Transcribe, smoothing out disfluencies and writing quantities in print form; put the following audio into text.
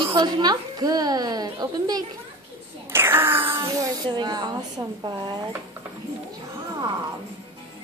Close your mouth. Good. Open big. You are doing awesome, bud. Good job.